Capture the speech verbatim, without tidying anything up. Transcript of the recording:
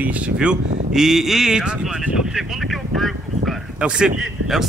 Triste, viu? E, e... Mano, esse é o segundo que eu perco, cara. É o, se... é o